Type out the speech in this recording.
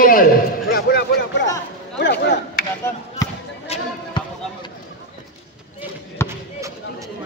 Bola, bola, bola, bola. Bola, bola.